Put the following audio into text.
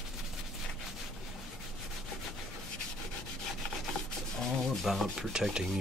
It's all about protecting